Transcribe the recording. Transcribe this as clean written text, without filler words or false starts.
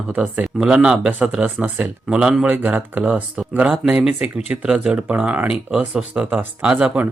होत असेल, मुलांना अभ्यासात रस नसेल, मुलांमुळे घरात कलह असतो, घरात नेहमीच एक विचित्र जडपणा आणि अस्वस्थता असते. आज आपण